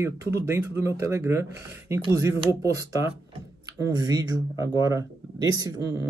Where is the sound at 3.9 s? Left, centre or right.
Centre.